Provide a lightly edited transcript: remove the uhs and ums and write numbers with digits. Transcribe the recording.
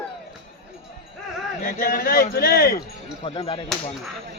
పొద్దున్న దారి బాగుంది.